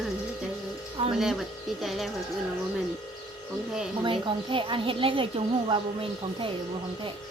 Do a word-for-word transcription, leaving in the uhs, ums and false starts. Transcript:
ดีใจเลยมาแล้วบัดดีใจแล้วข่อยผู้อื่นว่าบ่แม่นของแท้ บ่แม่นของแท้อันเฮ็ดแล้วเอื้อยจงฮู้ว่าบ่แม่นของแท้หรือบ่ของแท้